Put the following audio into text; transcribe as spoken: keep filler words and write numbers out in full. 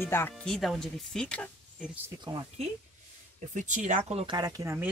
Daqui, da onde ele fica, eles ficam aqui. Eu fui tirar, colocar aqui na mesa.